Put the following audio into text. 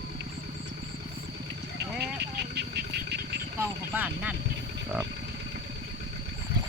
แล้วเก่าของบ้านนั่น ครับ